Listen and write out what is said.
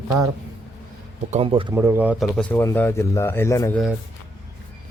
Form, मुक्काम post मडोगाव, तालुका श्रीगोंदा, जिल्हा अहिल्यानगर.